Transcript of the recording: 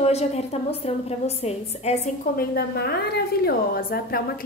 Hoje eu quero estar mostrando pra vocês essa encomenda maravilhosa pra uma